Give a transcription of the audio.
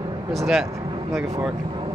Where's it at? I'm looking for it.